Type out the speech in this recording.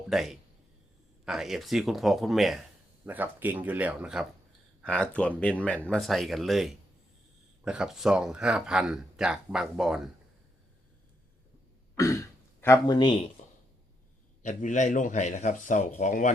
ได้FC คุณพ่อคุณแม่นะครับ เก่งอยู่แล้วนะครับ หาตัวเป็นแม่นมาใส่กันเลย นะครับซอง5,000จากบางบอน ครับมื้อนี้ แอดวิไลลงไห้นะครับเสาร์ของวัน